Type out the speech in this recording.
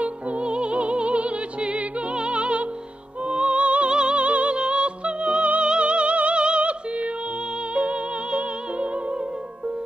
Քուն չկա, անաստված։